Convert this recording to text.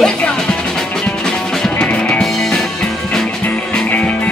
¡Esa!